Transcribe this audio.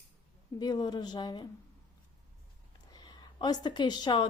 Біло-рожеві. Ось такий ще